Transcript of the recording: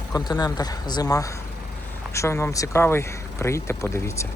Континенталь зима. Якщо він вам цікавий, приїдьте, подивіться.